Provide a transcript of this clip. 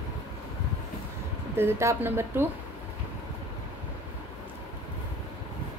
அடுத்தது top number 2.